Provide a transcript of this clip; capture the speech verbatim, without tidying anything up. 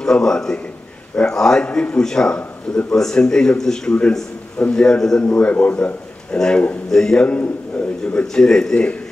कम आते हैं। मैं आज भी पूछा तो the percentage of the students, some they are doesn't know about the N I O. The young जो बच्चे रहते हैं।